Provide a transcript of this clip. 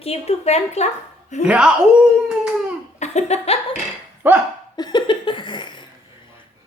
Give to fan club. Yeah. Oh. Ah.